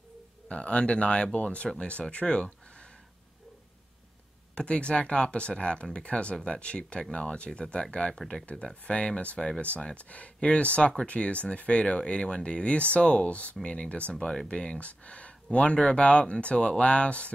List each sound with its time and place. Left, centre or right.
0.5 s speech: left
4.6 s speech: left